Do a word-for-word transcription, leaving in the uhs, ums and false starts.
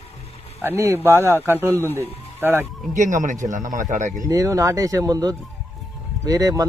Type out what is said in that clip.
అన్ని బాగా కంట్రోల్ ఉంది తడాకి. ఇంకేం గమనించాలన్న మన తడాకి? నేను నాటేసే ముందు వేరే మందు.